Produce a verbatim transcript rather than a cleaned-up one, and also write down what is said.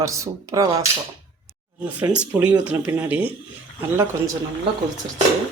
சூப்பராக வாசம். உங்கள் ஃப்ரெண்ட்ஸ், புளி ஊற்றின பின்னாடி நல்லா கொஞ்சம் நல்லா கொதிச்சிருச்சு.